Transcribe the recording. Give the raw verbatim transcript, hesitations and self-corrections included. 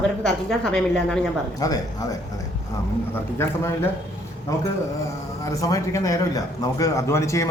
അവർക്ക് തർക്കിക്കാൻ സമയമില്ല എന്നാണ് ഞാൻ പറഞ്ഞത്. അതെ അതെ അതെ ആ ഉം, തർക്കിക്കാൻ സമയമില്ല. നമുക്ക് ആ, അലസമായിട്ടിരിക്കാൻ നേരമില്ല. നമുക്ക് അധ്വാനിച്ചേ.